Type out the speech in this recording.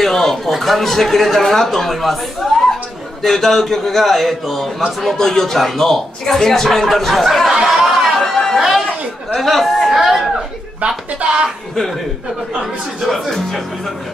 をこう感じてくれたらなと思います。で、歌う曲が、松本伊代ちゃんの「センチメンタルジャーニー」。お願いします。待ってた。